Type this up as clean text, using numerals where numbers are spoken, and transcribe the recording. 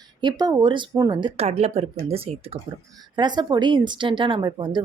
இப்போ ஒரு ஸ்பூன் வந்து கடலைப்பருப்பு வந்து சேர்த்துக்க போகிறோம். ரசப்பொடி இன்ஸ்டண்ட்டாக நம்ம இப்போ வந்து.